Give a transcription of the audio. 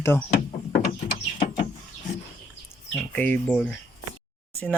Ito. Yung cable.